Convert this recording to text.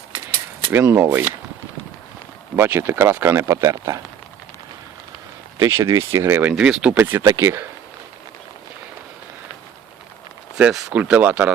Він новий. Бачите, краска не потерта. 1200 гривень. Дві ступиці таких. Це з культиватора.